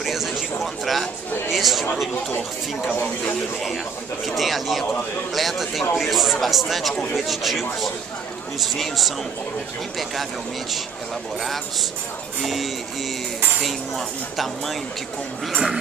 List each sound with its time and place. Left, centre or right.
0.0 s a sound: centre
1.5 s speech: centre
2.9 s speech: left
4.4 s speech: centre
12.4 s speech: centre